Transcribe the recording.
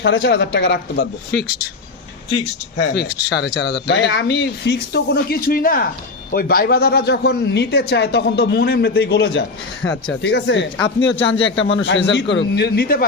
4,500 টাকা রাখতে পারবো। ফিক্সড? ফিক্সড, হ্যাঁ। ফিক্সড 4,500 টাকা। ভাই, আমি ফিক্স তো কোনো কিছুই না, ওই ভাই বাদারা যখন নিতে চায় তখন তো মন এমনিতেই গলে যায়। আচ্ছা, ঠিক আছে? আপনিও চান যে একটা মানুষ আর রেজাল্ট করুক। নিতে।